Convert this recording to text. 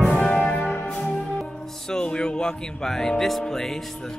So we were walking by this place, the